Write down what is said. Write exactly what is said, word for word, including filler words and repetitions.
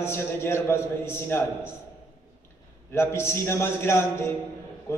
De hierbas medicinales. La piscina más grande.